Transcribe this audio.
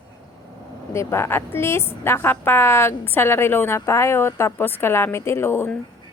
'Di ba? At least nakapag salary loan na tayo, tapos calamity loan.